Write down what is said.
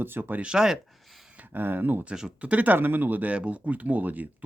Все порішає. Ну, це ж от тоталітарне минуле, де був культ молоді.